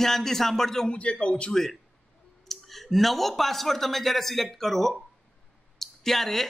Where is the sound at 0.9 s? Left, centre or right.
Left.